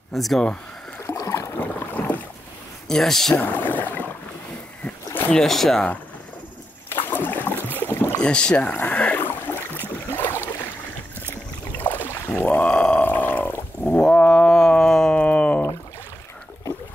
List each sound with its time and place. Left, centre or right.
0.1 s speech: centre
1.0 s boat: left
1.6 s boat: left
2.9 s speech: centre
3.3 s speech: left
4.8 s a sound: left
5.3 s speech: centre
6.9 s boat: left
7.5 s a sound: right
7.8 s boat: left
8.2 s speech: centre
10.1 s boat: left
11.8 s a sound: left